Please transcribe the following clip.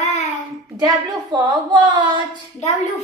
Van. W for watch. W.